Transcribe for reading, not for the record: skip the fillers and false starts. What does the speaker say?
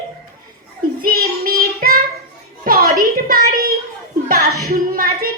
যে মেয়েটা পরের বাড়ি বাসন মাজে।